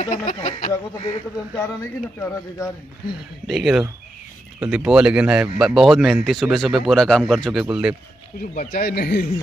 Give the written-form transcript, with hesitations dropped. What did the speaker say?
ना खाओ जाको सवेरे तो हम प्यारा नहीं कि ना प्यारा ले जा रहे हैं। ठीक है कुलदीप वो लेकिन है बहुत मेहनती, सुबह सुबह पूरा काम कर चुके कुलदीप। कुछ बचा ही नहीं।